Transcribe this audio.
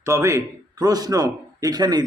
তবে প্রশ্ন এখানে।